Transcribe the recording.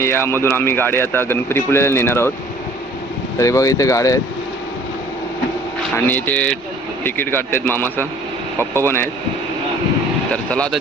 यामधून आम्ही गाडी आता गणपतीपुळेला नेणार आहोत. तर हे बघा, इथे गाड्या आहेत आणि इथे तिकीट काढतायत मामाचं, पप्पा पण आहेत. तर चला आता.